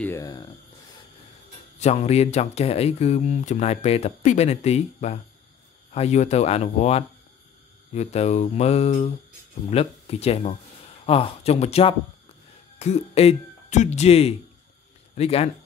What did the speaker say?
ចង់រៀនចង់ចេះអីគឺចំណាយពេលតែ2-3នាទីបាទហើយយកទៅអនុវត្តយកទៅមើលរំលឹកគឺចេះមកអោះចុងបញ្ចប់គឺ étudier នេះគេអាន។